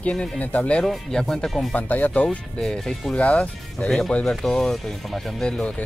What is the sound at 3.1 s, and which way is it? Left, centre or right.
Speech, left.